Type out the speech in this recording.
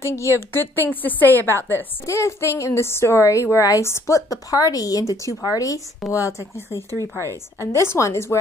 Thinking of good things to say about this. I did a thing in the story where I split the party into two parties. Well, technically three parties. And this one is where